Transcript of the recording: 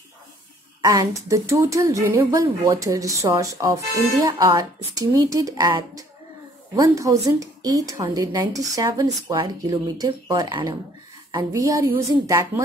And the total renewable water resource of India are estimated at 1897 square kilometer per annum, and we are using that much.